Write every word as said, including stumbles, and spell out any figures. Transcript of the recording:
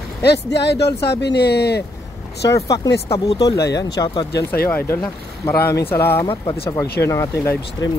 S D Idol, sabi ni Sir Faknes Tabutol. Ayan, shoutout dyan sa iyo, idol ha. Maraming salamat pati sa pag-share ng ating live stream.